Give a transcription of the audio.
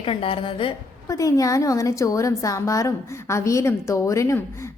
ഉണ്ടായിരുന്നത്. അപ്പോൾ ദേ ഞാനും അങ്ങനെ ചോറും സാമ്പാറും അവിയലും തോരനും.